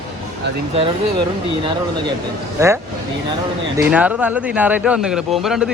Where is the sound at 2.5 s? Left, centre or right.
Centre.